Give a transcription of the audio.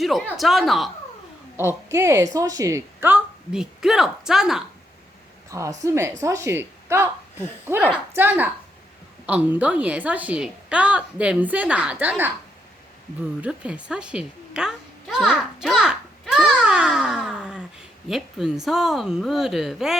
어지럽잖아. 어깨에서 쉴까? 미끄럽잖아. 가슴에서 쉴까? 부끄럽잖아. 엉덩이에서 쉴까? 냄새 나잖아. 무릎에서 쉴까? 좋아, 좋아, 좋아. 예쁜 손 무릎에.